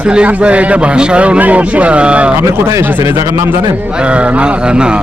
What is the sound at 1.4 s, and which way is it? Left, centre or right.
Speech, right.